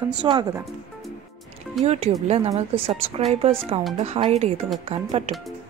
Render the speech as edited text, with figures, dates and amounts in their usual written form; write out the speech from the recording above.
സ്വാഗതം. യൂട്യൂബിൽ നമുക്ക് subscribers count hide ചെയ്ത് വെക്കാൻ പറ്റും.